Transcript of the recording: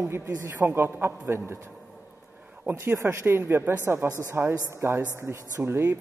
Gibt, die sich von Gott abwendet. Und hier verstehen wir besser, was es heißt, geistlich zu leben.